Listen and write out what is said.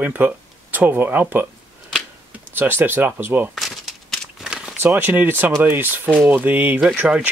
Input, 12 volt output. So it steps it up as well. So I actually needed some of these for the RetroHQ